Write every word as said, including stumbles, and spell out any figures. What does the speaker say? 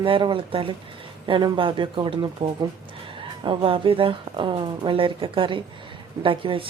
നേരം വെളുത്താൽ ഞാനും ബാബിയൊക്കെ ഇവിടുന്ന് പോകും. അപ്പോൾ ബാബി ഇതാ വെള്ളരിക്കക്കറി ഉണ്ടാക്കി വെച്ച്.